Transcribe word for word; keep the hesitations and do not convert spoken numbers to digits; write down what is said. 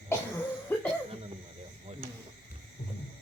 આનંદમાં રહેવા મોજ.